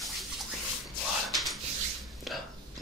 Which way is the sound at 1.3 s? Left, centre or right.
Centre.